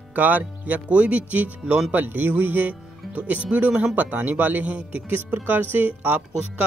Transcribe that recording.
Car या कोई भी चीज़ लोन पर ली हुई है, तो इस वीडियो में हम बताने वाले हैं कि किस प्रकार से आप उसका।